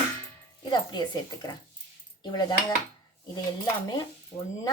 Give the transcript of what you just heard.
இதை அப்படியே சேர்த்துக்கிறேன். இவ்வளோதாங்க. இது எல்லாமே ஒன்றா.